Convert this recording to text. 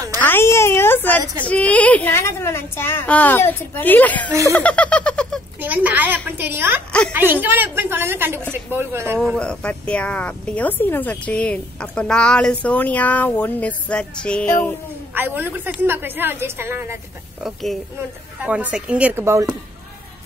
ஐயோ சச்சின், நானா தெரியுமா நினைச்சேன், கீழ வச்சிருப்பேன். நீ வந்து மேல வைப்பேன்னு தெரியும், அது எங்க வேணா வைப்பேன்னு சொன்னாலும் கண்டுபிடிச்சிருக்க பவுல் கூட. ஓ பாத்தியா, அப்படி யோசிக்கணும் சச்சின். அப்ப 4 சோனியா, 1 சச்சின். அது ஒண்ணு கூட சச்சின் பாக்க வச்சா அவன் ஜெயிச்சிட்டான், நான் நல்லா இருப்பேன். ஓகே, 1 செகண்ட், இங்க இருக்கு பவுல்.